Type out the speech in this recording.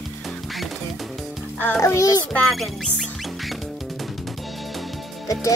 I need to. Okay, the Spaggins. The